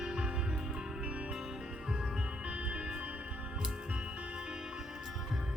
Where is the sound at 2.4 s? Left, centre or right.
Right.